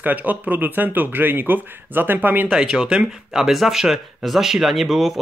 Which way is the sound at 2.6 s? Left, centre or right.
Centre.